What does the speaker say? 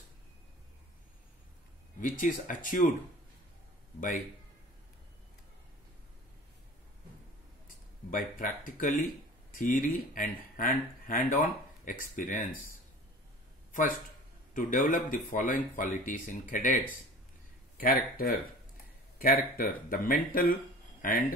Which is achieved by practically theory and hand-on experience. First, to develop the following qualities in cadets. Character. Character, the mental and